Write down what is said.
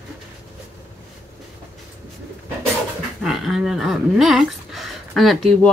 Alright, and then up next, I got the